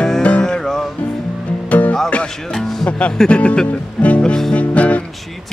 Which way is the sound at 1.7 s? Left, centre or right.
Left.